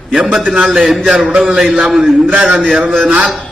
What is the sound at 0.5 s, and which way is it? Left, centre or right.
Speech, centre.